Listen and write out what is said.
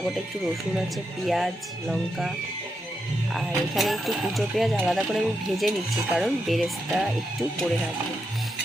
একটু রসুন আছে, পেঁয়াজ, লঙ্কা, আর এখানে একটু কুচো পেঁয়াজ আলাদা করে আমি ভেজে নিচ্ছি, কারণ বেরেস্তা একটু করে রাখবো।